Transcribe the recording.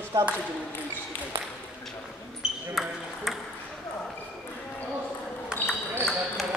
Tam przejdziemy.